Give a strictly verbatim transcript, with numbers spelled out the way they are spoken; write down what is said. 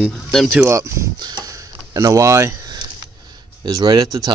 Them two up. And the Y is right at the top.